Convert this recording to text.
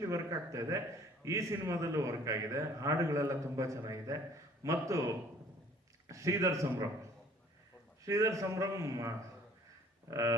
Work ಆಗ್ತಾ ಇದೆ. ಈ ಸಿನಿಮಾದಲ್ಲೂ ವರ್ಕ್ ಆಗಿದೆ. ಹಾಡುಗಳೆಲ್ಲ ತುಂಬ ಚೆನ್ನಾಗಿದೆ. ಮತ್ತು ಶ್ರೀಧರ್ ಸಂಭ್ರಮ್.